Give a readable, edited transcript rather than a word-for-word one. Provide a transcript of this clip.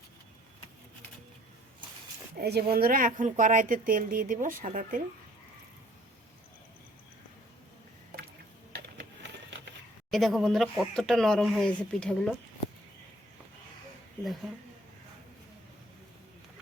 এই যে বন্ধুরা, এখন কড়াইতে তেল দিয়ে দিব, সাদা তেল। এই দেখো বন্ধুরা, কতটা নরম হয়েছে পিঠাগুলো, দেখো।